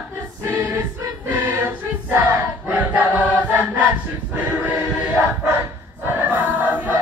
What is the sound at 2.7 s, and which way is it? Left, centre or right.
Choir, centre.